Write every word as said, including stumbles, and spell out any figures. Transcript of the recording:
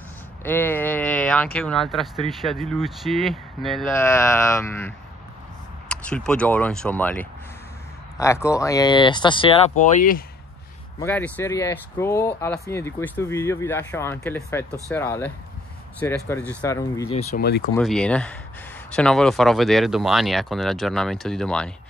E anche un'altra striscia di luci nel, um, sul poggiolo, insomma, lì. Ecco, e stasera poi magari, se riesco, alla fine di questo video vi lascio anche l'effetto serale, se riesco a registrare un video, insomma, di come viene, se no ve lo farò vedere domani, ecco, nell'aggiornamento di domani.